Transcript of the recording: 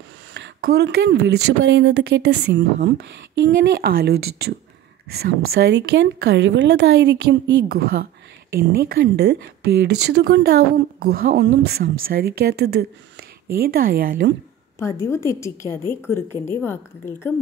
കുറുക്കൻ വിളിച്ചു പറയുന്നത് കേട്ട സിംഹം ഇങ്ങനെ ആലോചിച്ചു: സംസാരിക്കാൻ കഴിവുള്ളതായിരിക്കും ഈ ഗുഹ. എന്നെ കണ്ട് പേടിച്ചതുകൊണ്ടാവും ഗുഹ ഒന്നും സംസാരിക്കാത്തത്. ഏതായാലും പതിവ് തെറ്റിക്കാതെ കുറുക്കന്റെ വാക്കുകൾക്ക്.